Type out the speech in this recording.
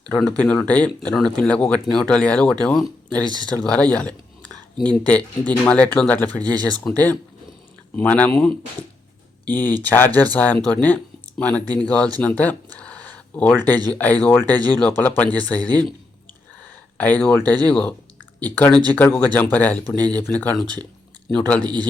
రెండు పిన్నులు ఉంటాయి. రెండు పిన్లకు ఒకటి న్యూట్రల్ ఇవ్వాలి, ఒకటేమో రిజిస్టర్ ద్వారా ఇవ్వాలి. ఇంతే. దీన్ని మళ్ళీ ఎట్లా ఉందో అట్లా ఫిట్ చేసేసుకుంటే మనము ఈ ఛార్జర్ సహాయంతోనే మనకు దీనికి కావాల్సినంత వోల్టేజ్ 5 వోల్టేజ్ లోపల పనిచేస్తుంది. ఇది 5 వోల్టేజ్. ఇగో ఇక్కడ నుంచి ఇక్కడికి ఒక జంపర్ వేయాలి. ఇప్పుడు నేను చెప్పిన కాడ నుంచి న్యూట్రల్.